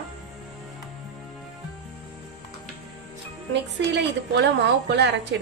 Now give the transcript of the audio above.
மிக்சியில் இது போல் மாவு போல் அரைச்சி.